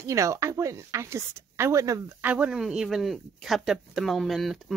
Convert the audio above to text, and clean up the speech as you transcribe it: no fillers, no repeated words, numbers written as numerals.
You know, I wouldn't even kept up the momentum.